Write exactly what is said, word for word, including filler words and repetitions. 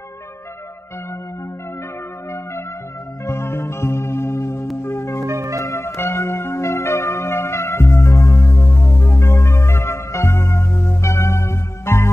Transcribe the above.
(no speech)